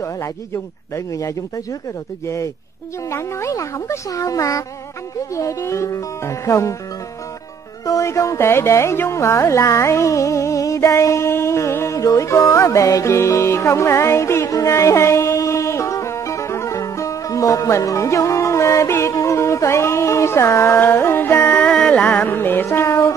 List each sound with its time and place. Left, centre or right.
0.9 s speech: left
7.8 s music: left
21.6 s music: centre; by 23.1 s left